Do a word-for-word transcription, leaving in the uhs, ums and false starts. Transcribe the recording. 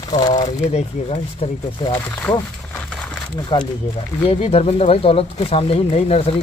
और ये देखिएगा, इस तरीके से आप इसको निकाल लीजिएगा। ये भी धर्मेंद्र भाई दौलत के सामने ही नई नर्सरी।